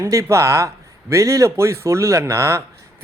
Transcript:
கண்டிப்பாக வெளியில் போய் சொல்லலைன்னா.